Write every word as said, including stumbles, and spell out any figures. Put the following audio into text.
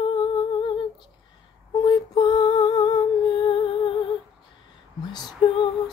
Мы память, мы звезды.